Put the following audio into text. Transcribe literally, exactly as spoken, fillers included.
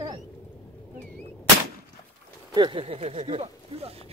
Here, here, here, here, here.